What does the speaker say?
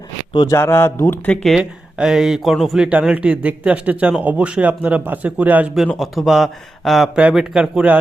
তো যারা দূর থেকে এই কর্ণফুলী টানেলটি দেখতে আসতে চান অবশ্যই আপনারা বাসে করে আসবেন অথবা প্রাইভেট কার করে।